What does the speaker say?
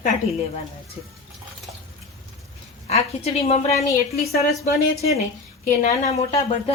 કાઢી લેવાના છે. આ ખીચડી મમરાની એટલી સરસ બને છે ને કે નાના મોટા બધા.